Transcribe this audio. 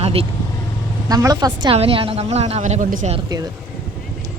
ആദി. നമ്മൾ ഫസ്റ്റ് അവനെയാണ്, നമ്മളാണ് അവനെ കൊണ്ട് ചേർത്തിയത്.